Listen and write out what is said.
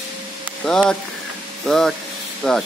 Так, так, так.